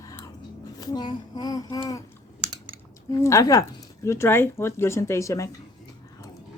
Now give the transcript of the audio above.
Asha, you try what Görsün teyze make.